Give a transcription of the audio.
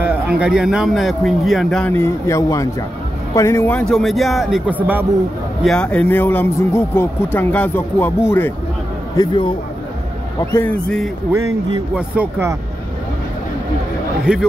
Angalia namna ya kuingia ndani ya uwanja. Kwa nini uwanja umejaa? Ni kwa sababu ya eneo la mzunguko kutangazwa kuwa bure. Hivyo wapenzi wengi wa soka hivyo.